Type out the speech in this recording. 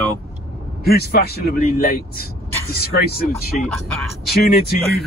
Who's fashionably late? Disgrace and a cheat. Tune into